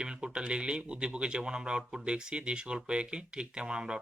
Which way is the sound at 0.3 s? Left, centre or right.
Right.